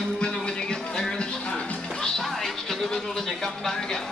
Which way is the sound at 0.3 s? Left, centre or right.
Centre.